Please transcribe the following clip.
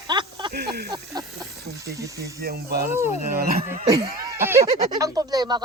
Kung tiki-tiki ang banat mo niya wala. Ang problema.